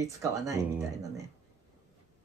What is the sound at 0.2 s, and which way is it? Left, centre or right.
Speech, centre.